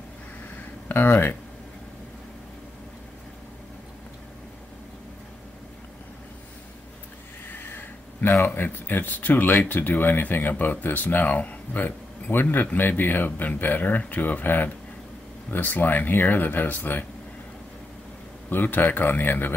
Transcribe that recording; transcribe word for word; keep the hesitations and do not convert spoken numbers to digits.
All right. Now, it's, it's too late to do anything about this now, but wouldn't it maybe have been better to have had this line here that has the Blu Tack on the end of it?